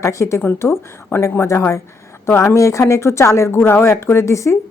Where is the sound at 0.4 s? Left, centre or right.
Left.